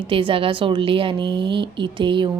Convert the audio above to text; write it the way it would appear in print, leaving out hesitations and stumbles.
ते जागा सोडली आणि इथे येऊन.